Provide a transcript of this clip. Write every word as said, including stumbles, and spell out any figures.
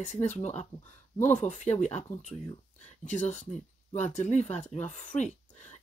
Sickness will not happen. None of your fear will happen to you. In Jesus' name. You are delivered. You are free.